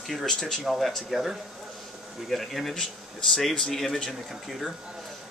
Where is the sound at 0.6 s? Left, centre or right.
Centre.